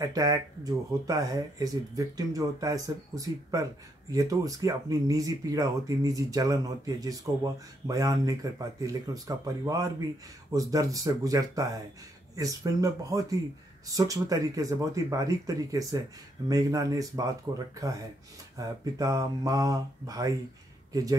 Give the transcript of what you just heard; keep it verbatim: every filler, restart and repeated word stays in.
Attack जो होता है, एसिड विक्टिम जो होता है, सिर्फ उसी पर, ये तो उसकी अपनी निजी पीड़ा होती है, निजी जलन होती है जिसको वह बयान नहीं कर पाती, लेकिन उसका परिवार भी उस दर्द से गुजरता है। इस फिल्म में बहुत ही सूक्ष्म तरीके से, बहुत ही बारीक तरीके से मेघना ने इस बात को रखा है। पिता, माँ, भाई के।